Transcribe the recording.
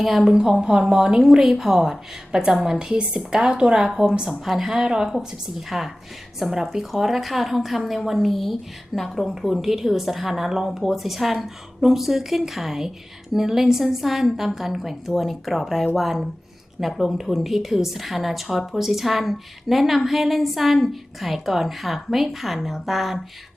งานบึงคองพร Morning Report ประจำวันที่ 19 ตุลาคม 2564 ค่ะ สำหรับวิเคราะห์ราคาทองคำในวันนี้ นักลงทุนที่ถือสถานะ Long Position ลงซื้อขึ้นขาย เน้นเล่นสั้นๆ ตามการแกว่งตัวในกรอบรายวัน นักลงทุนที่ถือสถานะ Short Position แนะนำให้เล่นสั้น ขายก่อนหากไม่ผ่านแนวต้าน